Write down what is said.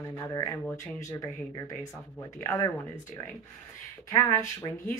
Another and will change their behavior based off of what the other one is doing. Cash, when he